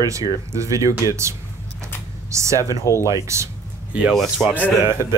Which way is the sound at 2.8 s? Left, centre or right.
Left.